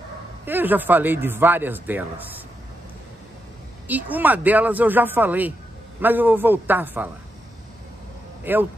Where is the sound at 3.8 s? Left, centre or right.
Centre.